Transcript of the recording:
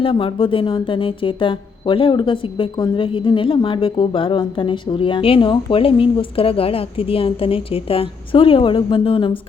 ಎಲ್ಲ ಮಾಡ್ಬೋದೇನೋ ಅಂತಾನೆ ಚೇತ. ಒಳ್ಳೆ ಹುಡುಗ ಸಿಗಬೇಕು ಅಂದರೆ ಇದನ್ನೆಲ್ಲ ಮಾಡಬೇಕು ಬಾರೋ ಅಂತಾನೆ ಸೂರ್ಯ. ಏನೋ ಒಳ್ಳೆ ಮೀನ್ಗೋಸ್ಕರ ಗಾಳ ಆಗ್ತಿದೀಯಾ ಅಂತಾನೆ ಚೇತ. ಸೂರ್ಯ ಒಳಗೆ ಬಂದು ನಮಸ್ಕಾರ.